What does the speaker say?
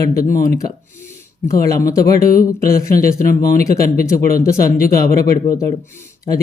అంటుంది మౌనిక. ఇంకా వాళ్ళ అమ్మతో పాటు ప్రదక్షిణలు చేస్తున్న మౌనిక కనిపించకపోవడంతో సంజు గాబరా పడిపోతాడు. అది.